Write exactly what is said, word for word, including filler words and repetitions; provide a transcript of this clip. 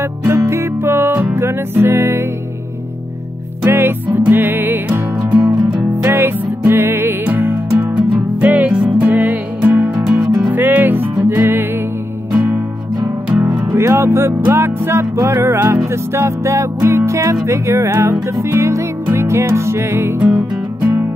The people gonna say? Face the day, face the day, face the day, face the day. We all put blocks up, butter off the stuff that we can't figure out, the feelings we can't shake.